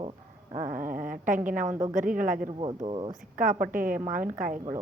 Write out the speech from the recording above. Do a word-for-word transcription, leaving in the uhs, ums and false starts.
ತೆಂಗಿನ ಒಂದು ಗರಿಗಳಾಗಿರ್ಬೋದು, ಸಿಕ್ಕಾಪಟ್ಟೆ ಮಾವಿನಕಾಯಿಗಳು.